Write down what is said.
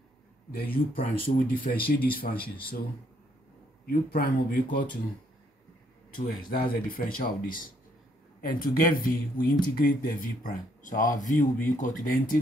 The u prime, so we differentiate this function. So u prime will be equal to 2x. That's the differential of this. And to get v, we integrate the v prime. So our v will be equal to the integral.